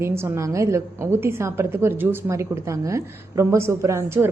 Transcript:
சொன்னாங்க. இதில் ஊற்றி சாப்பிட்றதுக்கு ஒரு ஜூஸ் மாதிரி கொடுத்தாங்க. ரொம்ப சூப்பராக இருந்துச்சு. ஒரு